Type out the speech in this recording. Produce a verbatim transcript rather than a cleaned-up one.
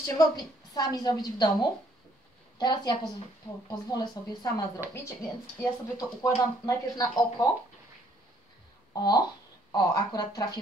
Mogli sami zrobić w domu. Teraz ja poz- po, pozwolę sobie sama zrobić, więc ja sobie to układam najpierw na oko. O, o, akurat trafiłam.